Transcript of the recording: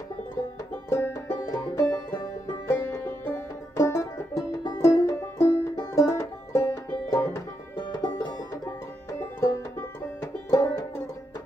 (no speech)